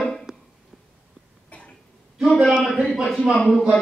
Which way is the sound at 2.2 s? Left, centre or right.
Centre.